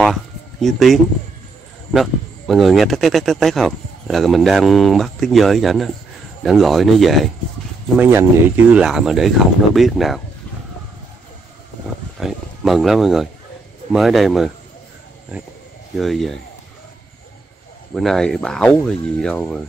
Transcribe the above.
Với tiếng nó, mọi người nghe tét tét tét tét tét không? Là mình đang bắt tiếng dơi vậy đó, đang gọi nó về, nó mới nhanh vậy chứ làm mà để không nó biết nào. Đó, đấy, mừng lắm mọi người, mới đây mà đấy, dơi về. Bữa nay bão hay gì đâu mà.